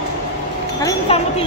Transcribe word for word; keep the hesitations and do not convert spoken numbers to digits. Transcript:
Kalim sa mo.